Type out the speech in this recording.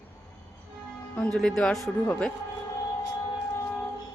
অঞ্জলি দেওয়া শুরু হবে।